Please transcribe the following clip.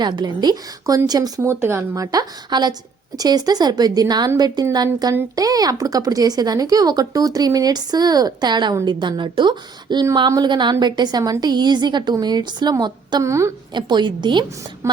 కాదులేండి, కొంచెం స్మూత్గా అనమాట. అలా చేస్తే సరిపోయిద్ది. నానబెట్టిన దానికంటే అప్పటికప్పుడు చేసేదానికి ఒక 2-3 మినిట్స్ తేడా ఉండిద్ది అన్నట్టు. మామూలుగా నానబెట్టేసామంటే ఈజీగా 2 మినిట్స్లో మొత్తం పోయిద్ది.